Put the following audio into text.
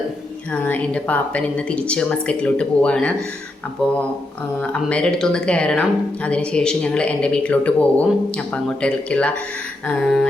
എന്റെ പാപ്പൻ ഇന്ന് തിരിച്ച് മസ്കറ്റിലോട്ട് പോവാണ്. അപ്പോൾ അമ്മയുടെ അടുത്തൊന്ന് കയറണം. അതിനുശേഷം ഞങ്ങൾ എന്റെ വീട്ടിലോട്ട് പോകും. അപ്പോൾ അങ്ങോട്ടേക്കുള്ള